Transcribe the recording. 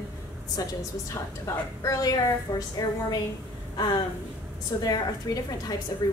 such as was talked about earlier, forced air warming. So there are three different types of